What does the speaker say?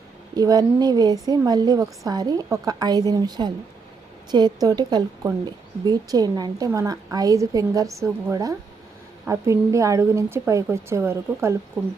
ఇవన్నీ వేసి మళ్ళీ ఒకసారి ఒక 5 నిమిషాలు చేతితోటి కలుపుకోండి. బీట్ చేయండి. అంటే మన 5 ఫింగర్స్ కూడా ఆ పిండి అడుగు నుంచి పైకి వచ్చే వరకు కలుపుకుంటూ.